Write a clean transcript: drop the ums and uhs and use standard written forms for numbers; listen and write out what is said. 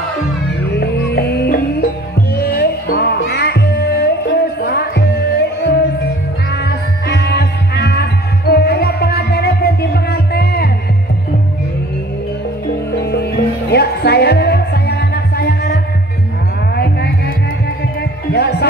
I A E S A E S S S S. Ayo pengantinnya pun di pengantin. Yuk sayang, sayang anak, sayang anak. Yuk.